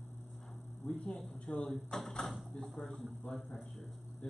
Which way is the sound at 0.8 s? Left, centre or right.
Centre.